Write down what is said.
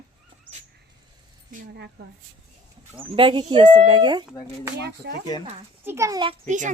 ব্যাগে কি আছে? ব্যাগে? Chicken leg piece.